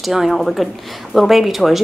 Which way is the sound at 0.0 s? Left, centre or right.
Centre.